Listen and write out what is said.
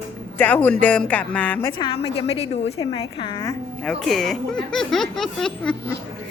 จะเอาหุ่นเดิมกลับมา เมื่อเช้ามันยังไม่ได้ดูใช่ไหมคะ โอเค